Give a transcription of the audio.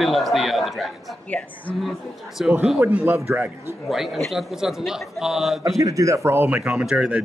Loves the dragons. Yes. So Well, who wouldn't love dragons? Right? And what's not to love? I was going to do that for all of my commentary. That